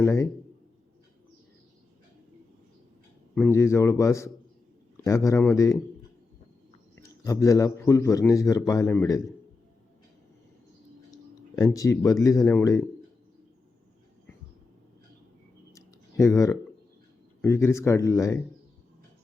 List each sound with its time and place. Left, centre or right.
0.0 s a man's voice: centre
3.3 s a man's voice: centre
7.0 s a man's voice: centre
11.5 s a man's voice: centre
15.7 s a sound: centre
17.4 s a man's voice: centre